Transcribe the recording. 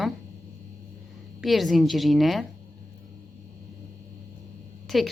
Bir zincir yine.